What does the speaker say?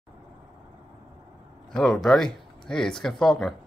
Hello, everybody. Hey, it's Ken Faulkner.